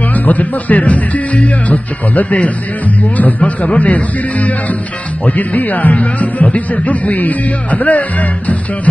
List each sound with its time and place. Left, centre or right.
0.1 s speech: left